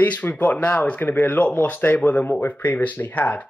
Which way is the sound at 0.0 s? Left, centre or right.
Left.